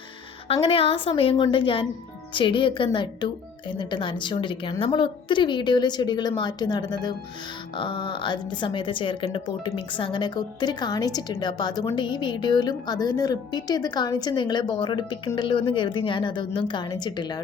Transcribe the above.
അങ്ങനെ ആ സമയം കൊണ്ട് ഞാൻ ചെടിയൊക്കെ നട്ടു, എന്നിട്ട് നനച്ചുകൊണ്ടിരിക്കുകയാണ്. നമ്മൾ ഒത്തിരി വീഡിയോയിൽ ചെടികൾ മാറ്റി നടുന്നതും അതിന്റെ സമയത്ത് ചേർക്കേണ്ട പോട്ടി മിക്സ് അങ്ങനെയൊക്കെ ഒത്തിരി കാണിച്ചിട്ടുണ്ട്. അപ്പോൾ അതുകൊണ്ട് ഈ വീഡിയോയിലും അത് തന്നെ റിപ്പീറ്റ് ചെയ്ത് കാണിച്ച് നിങ്ങളെ ബോറടിപ്പിക്കണ്ടല്ലോ എന്ന് കരുതി ഞാൻ അതൊന്നും കാണിച്ചിട്ടില്ല.